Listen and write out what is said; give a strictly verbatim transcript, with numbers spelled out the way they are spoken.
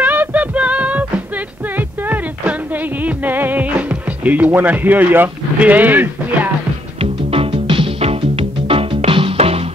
Above six, eight thirty Sunday evening. Hear you when I hear ya. Peace. We out.